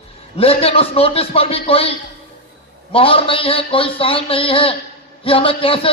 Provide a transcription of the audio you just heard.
लेकिन उस नोटिस पर भी कोई मोहर नहीं है, कोई साइन नहीं है कि हमें कैसे।